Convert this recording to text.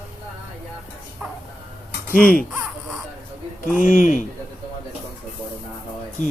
কি কি কি?